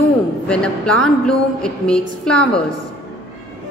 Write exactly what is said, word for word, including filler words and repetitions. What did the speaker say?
When a plant blooms, it makes flowers.